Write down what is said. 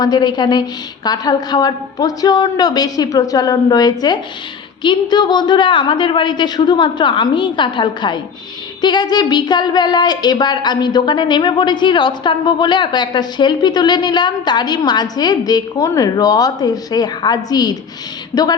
আমাদের এখানে কাঁঠাল খাওয়ার প্রচণ্ড বেশি প্রচলন রয়েছে। কিন্তু বন্ধুরা, আমাদের বাড়িতে শুধুমাত্র আমিই কাঁঠাল খাই। ঠিক আছে, বিকালবেলায় এবার আমি দোকানে নেমে পড়েছি রথ টানবো বলে, আর কয়েকটা সেলফি তুলে নিলাম। তারই মাঝে দেখুন রথ এসে হাজির। দোকানে।